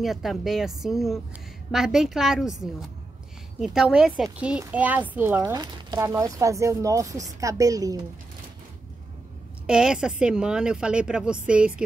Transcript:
Também assim, mas bem clarozinho. Então, esse aqui é as lã para nós fazer os nossos cabelinhos. Essa semana eu falei para vocês que